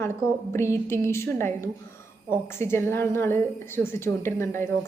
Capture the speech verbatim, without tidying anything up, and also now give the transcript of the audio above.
ആൾക്ക് breathing issue ഉണ്ടായിരുന്നു. ഓക്സിജനിലാണ് ആൾ ശ്വസിച്ചുകൊണ്ടിരുന്നുണ്ടായത്.